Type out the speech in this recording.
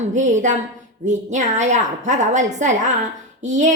ഭീതം വിജ്ഞായ അർഭകവത്സല.